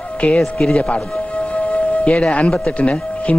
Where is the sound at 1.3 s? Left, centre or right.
Left.